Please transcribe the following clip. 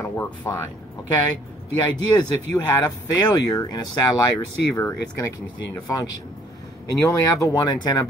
To work fine, okay? The idea is if you had a failure in a satellite receiver, it's going to continue to function. And you only have the one antenna.